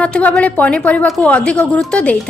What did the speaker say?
ନଥିବା ବେଳେ ପନିପରିବାକୁ ଅଧିକ ଗୁରୁତ୍ୱ ଦେଇଥାନ୍ତି।